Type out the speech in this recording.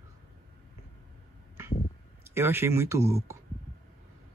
Eu achei muito louco.